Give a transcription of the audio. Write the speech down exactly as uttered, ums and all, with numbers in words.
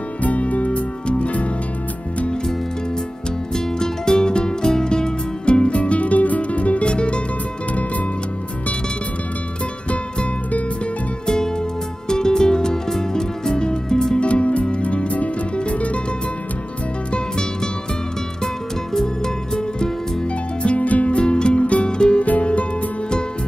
(no speech)